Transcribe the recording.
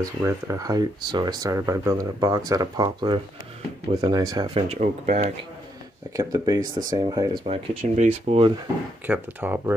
Width or height, so I started by building a box out of poplar with a nice half-inch oak back. I kept the base the same height as my kitchen baseboard, kept the top